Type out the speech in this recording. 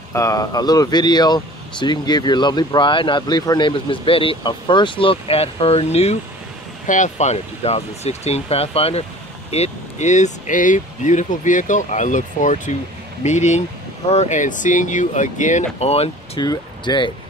A little video so you can give your lovely bride, and I believe her name is Miss Betty, a first look at her new Pathfinder, 2016 Pathfinder. It is a beautiful vehicle. I look forward to meeting her and seeing you again on today.